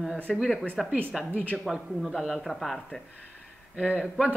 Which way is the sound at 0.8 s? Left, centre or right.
Centre.